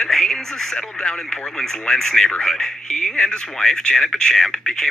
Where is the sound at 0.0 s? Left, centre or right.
Centre.